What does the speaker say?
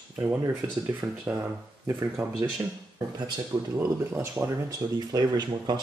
I wonder if it's a different composition. Or perhaps I put a little bit less water in so the flavor is more concentrated.